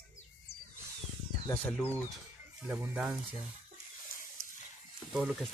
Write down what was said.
La salud, la abundancia, todo lo que